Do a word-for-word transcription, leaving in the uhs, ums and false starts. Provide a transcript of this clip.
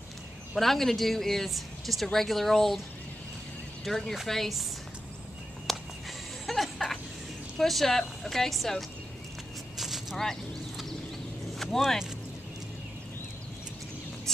What I'm gonna do is just a regular old dirt in your face push up. Okay, so, all right. One,